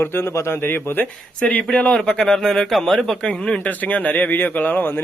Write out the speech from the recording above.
பொறுத்து வந்து பார்த்தா தெரிய போகுது. சரி, இப்படியெல்லாம் ஒரு பக்கம் நடந்து இருக்கா, மறுபக்கம் இன்னும் இன்ட்ரெஸ்டிங்கா நிறைய வீடியோக்களெல்லாம் வந்து.